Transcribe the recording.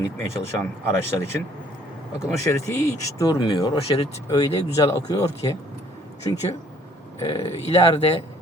Gitmeye çalışan araçlar için. Bakın, o şerit hiç durmuyor. O şerit öyle güzel akıyor ki. Çünkü ileride.